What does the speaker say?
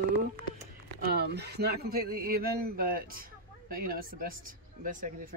Not completely even, but you know, it's the best I can do for